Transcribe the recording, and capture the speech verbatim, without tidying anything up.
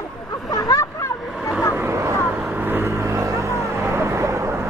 עשרה פעמים.